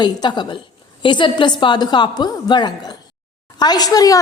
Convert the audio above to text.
தகவல். Z+ பாதுகாப்பு வழங்கல். ஐஸ்வர்யா.